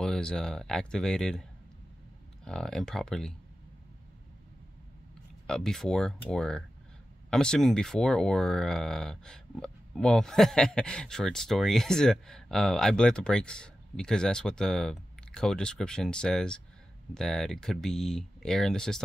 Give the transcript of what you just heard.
Was activated improperly before, or I'm assuming before, or well, short story is I bled the brakes because that's what the code description says, that it could be air in the system.